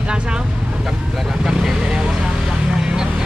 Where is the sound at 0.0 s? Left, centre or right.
Right.